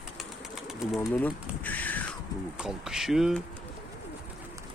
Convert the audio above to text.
Dumanlı'nın uçuş, kalkışı.